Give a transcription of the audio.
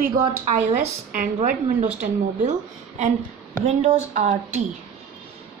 We got iOS, Android, Windows 10 Mobile and Windows RT.